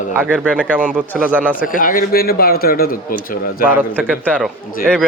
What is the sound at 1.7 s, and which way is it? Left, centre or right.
A man's voice, left.